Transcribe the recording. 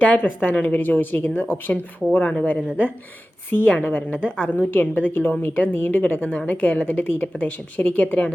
തെറ്റായ പ്രസ്താവനയാണ് ഇവർ ചോദിച്ചിരിക്കുന്നത്. ഓപ്ഷൻ 4 ആണ് വരുന്നത്, സി ആണ് വരുന്നത്. 680 കിലോമീറ്റർ നീണ്ടു കിടക്കുന്നതാണ് കേരളത്തിന്റെ തീരപ്രദേശം. ശരിക്കും എത്രയാണ്?